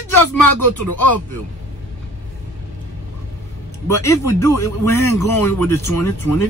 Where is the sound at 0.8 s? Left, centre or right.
Left.